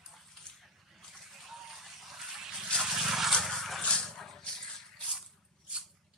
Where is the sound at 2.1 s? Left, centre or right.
Centre.